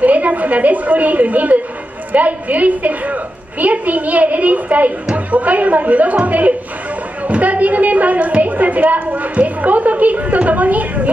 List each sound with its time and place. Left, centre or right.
0.0 s a woman's voice: right